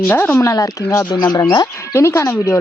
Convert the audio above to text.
ரொம்ப நல்லா இருக்கீங்க அப்படின்னு நம்புறேங்க. இன்னைக்கான வீடியோ.